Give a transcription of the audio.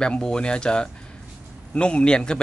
Bamboo เนี่ยจะ นุ่มเนียนขึ้นไป